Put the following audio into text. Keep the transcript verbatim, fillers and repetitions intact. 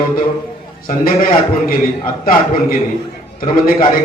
होतं. संध्याकाळी आठवण केली, आत्ता आठवण केली, तर म्हणजे कार्य.